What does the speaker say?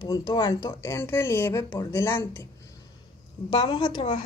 Punto alto en relieve por delante. Vamos a trabajar.